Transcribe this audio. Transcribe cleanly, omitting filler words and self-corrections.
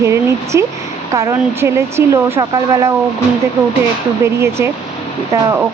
ঝেড়ে নিচ্ছি, কারণ ছেলে ছিল সকালবেলা, ও ঘুম থেকে উঠে একটু বেরিয়েছে, তা ও।